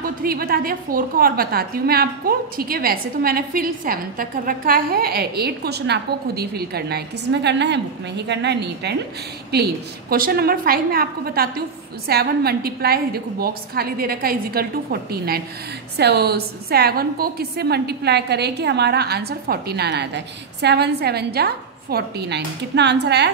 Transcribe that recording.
आपको 3 बता दिया, 4 का और बताती हूँ मैं आपको, ठीक है। वैसे तो मैंने फिल 7 तक कर रखा है, 8 क्वेश्चन आपको खुद ही फिल करना है। किस में करना है? बुक में ही करना है, neat and clean. Question number 5 में आपको बताती हूँ, 7 मल्टीप्लाई, देखो बॉक्स खाली दे रखा है, is equal to 49। 7 को किससे मल्टीप्लाई करें कि हमारा आंसर 49 आता है। 7 7 जा 49, कितना आंसर आया?